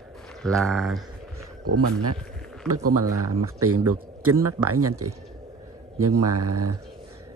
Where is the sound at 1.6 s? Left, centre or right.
Right.